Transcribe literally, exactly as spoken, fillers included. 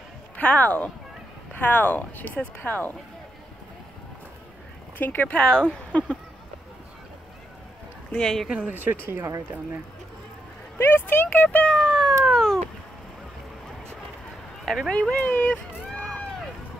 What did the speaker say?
Pell. Pell. She says Pell. Tinkerbell. Leah, you're gonna lose your tiara down there. There's Tinkerbell! Everybody wave!